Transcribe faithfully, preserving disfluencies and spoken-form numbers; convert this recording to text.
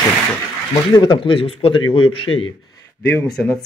Можливо, там колись господар його і обшиє. Дивимося на.